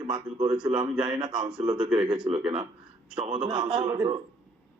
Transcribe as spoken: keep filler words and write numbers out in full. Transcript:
বাতিল করেছিল, আমি জানি না কাউন্সিলরদেরকে রেখেছিল কিনা, সম্ভবত কাউন্সিলর।